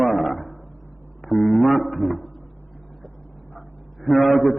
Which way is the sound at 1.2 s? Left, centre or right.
Left.